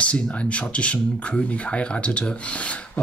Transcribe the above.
Einen schottischen König heiratete.